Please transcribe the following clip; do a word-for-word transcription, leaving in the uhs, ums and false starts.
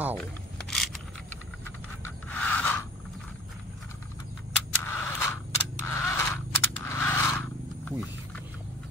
Wih.